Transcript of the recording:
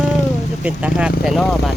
อ คือเป็นตาฮักแท้น้อบาด